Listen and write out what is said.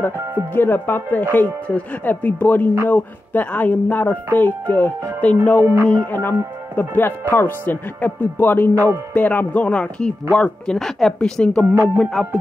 Forget about the haters. Everybody know that I am not a faker. They know me and I'm the best person. Everybody know that I'm gonna keep working. Every single moment I'll be.